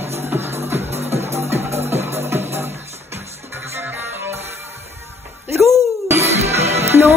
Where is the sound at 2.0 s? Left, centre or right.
Centre.